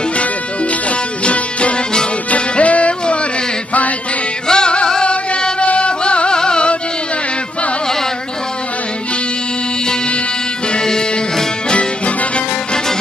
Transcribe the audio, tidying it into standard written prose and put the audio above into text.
E ore fajte.